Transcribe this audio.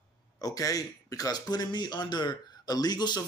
Okay? Because putting me under illegal